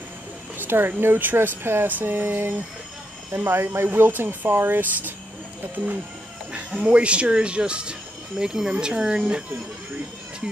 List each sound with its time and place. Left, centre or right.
0.6 s speech: right
1.9 s speech: right
6.5 s speech: right